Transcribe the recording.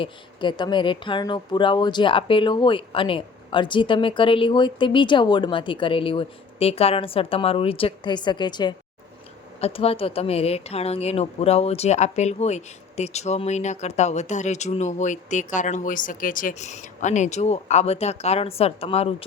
કે તમે રહેઠાણનો પુરાવો જે આપેલો હોય અને અરજી તમે કરેલી હોય તે બીજા વોર્ડમાંથી કરેલી હોય, તે કારણસર તમારું રિજેક્ટ થઈ શકે છે. અથવા તો તમે રહેઠાણ અંગેનો પુરાવો જે આપેલ હોય તે 6 મહિના કરતાં વધારે જૂનો હોય તે કારણ હોઈ શકે છે. અને જો આ બધા કારણસર તમારું.